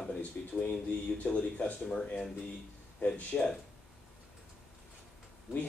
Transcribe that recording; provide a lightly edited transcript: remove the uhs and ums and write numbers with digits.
Companies, between the utility customer and the head shed. We